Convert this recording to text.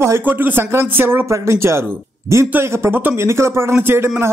హైకోర్టుకు సంక్రాంతి సెలవులు ప్రకటించారు. దీంతో ఇక ప్రభుత్వం ఎన్నికల ప్రకటన చేయడం మినహా.